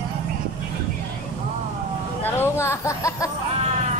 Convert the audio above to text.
Tarunga.